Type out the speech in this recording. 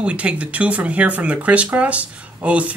We take the 2 from here from the crisscross, 0,